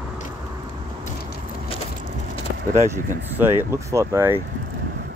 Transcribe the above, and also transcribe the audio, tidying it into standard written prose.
But as you can see, it looks like they